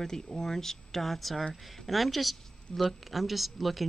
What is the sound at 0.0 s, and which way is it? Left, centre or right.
A woman's voice, centre.